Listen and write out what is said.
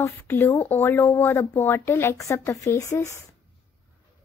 Of glue all over the bottle except the faces.